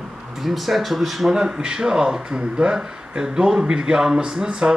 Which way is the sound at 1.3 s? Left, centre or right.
Centre.